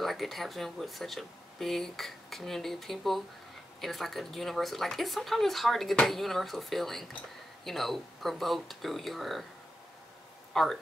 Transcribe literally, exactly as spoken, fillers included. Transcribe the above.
Like it taps in with such a big community of people, and it's like a universal, like it's sometimes it's hard to get that universal feeling, you know, provoked through your art.